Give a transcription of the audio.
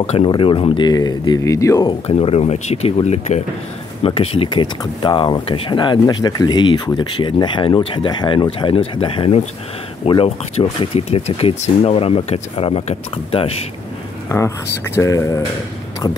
كنوريو لهم des vidéos، كنوريوهم هادشي، كيقول لك ما كاش اللي كيتقدى، ما كاش. حنا عندناش داك الهيف وداك الشيء، عندنا حانوت حدا حانوت، حانوت حدا حانوت، ولا وقفتي ولقيتي ثلاثة كيتسناو راه ما كتقداش. خصك.